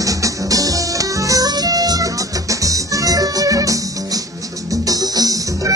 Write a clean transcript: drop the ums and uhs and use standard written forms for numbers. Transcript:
(no speech)